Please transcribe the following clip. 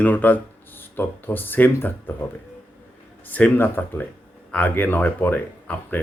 তিনোটা তথ্য সেম থাকতে হবে। সেম না থাকলে আগে নয় পরে আপনি।